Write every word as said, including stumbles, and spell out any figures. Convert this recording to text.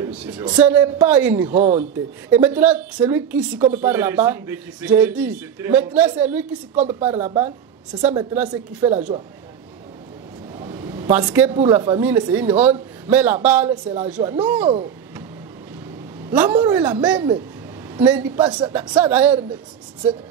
Ce n'est pas une honte. Et maintenant, celui qui succombe par la balle, j'ai dit, maintenant c'est lui qui succombe par la balle, c'est ça maintenant ce qui fait la joie. Parce que pour la famille, c'est une honte, mais la balle, c'est la joie. Non! La mort est la même. Ne dis pas ça. Ça d'ailleurs,